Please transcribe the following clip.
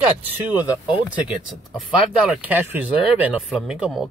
Got two of the old tickets, a $5 cash reserve and a Flamingo.